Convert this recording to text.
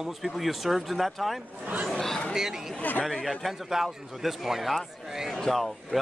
Homeless people you've served in that time? Many. Many, yeah, tens of thousands at this point, huh? Right. So,